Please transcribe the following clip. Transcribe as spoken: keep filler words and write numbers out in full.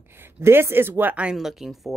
This is what I'm looking for.